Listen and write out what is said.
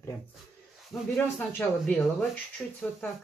Прям. Ну, берем сначала белого чуть-чуть вот так.